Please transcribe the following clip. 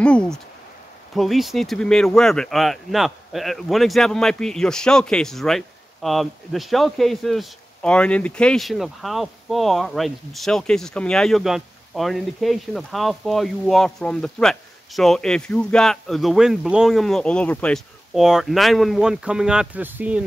Moved, police need to be made aware of it. Now, one example might be your shell cases, right? The shell cases are an indication of how far, right? Shell cases coming out of your gun are an indication of how far you are from the threat. So if you've got the wind blowing them all over the place, or 911 coming out to the scene.